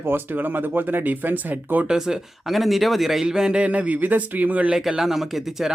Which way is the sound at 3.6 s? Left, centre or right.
Right.